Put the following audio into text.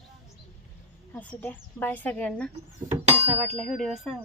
असू द्या, बाय सगळ्यांना. कसा वाटला व्हिडिओ सांगा.